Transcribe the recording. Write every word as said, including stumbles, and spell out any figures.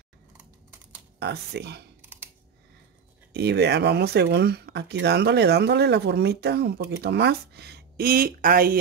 Así. Y vean, vamos según aquí dándole, dándole la formita un poquito más. Y ahí.